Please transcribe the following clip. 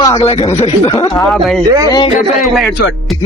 लागलाय खरं तर इथं. हा भाई. हेडशॉट.